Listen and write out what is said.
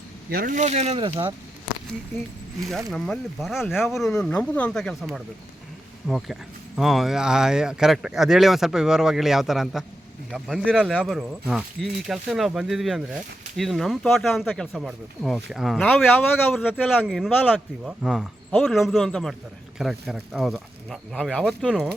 ಎರಡನೇದು ಏನಂದರೆ ಸರ್, ಈಗ ನಮ್ಮಲ್ಲಿ ಬರೋ ಲೇಬರು ನಮ್ಮದು ಅಂತ ಕೆಲಸ ಮಾಡಬೇಕು. ಓಕೆ, ಹ್ಞೂ, ಕರೆಕ್ಟ್. ಅದು ಹೇಳಿ ಒಂದು ಸ್ವಲ್ಪ ವಿವರವಾಗಿ ಹೇಳಿ ಯಾವ ಥರ ಅಂತ. ಈಗ ಬಂದಿರೋ ಲೇಬರು ಈ ಕೆಲಸ ನಾವು ಬಂದಿದ್ವಿ ಅಂದರೆ ಇದು ನಮ್ಮ ತೋಟ ಅಂತ ಕೆಲಸ ಮಾಡಬೇಕು. ಓಕೆ, ಹಾಂ. ನಾವು ಯಾವಾಗ ಅವ್ರ ಜೊತೆಲ್ಲ ಹಂಗೆ ಇನ್ವಾಲ್ವ್ ಆಗ್ತೀವೋ ಅವ್ರು ನಮ್ಮದು ಅಂತ ಮಾಡ್ತಾರೆ. ಕರೆಕ್ಟ್ ಕರೆಕ್ಟ್, ಹೌದು. ನಾವು ಯಾವತ್ತೂ.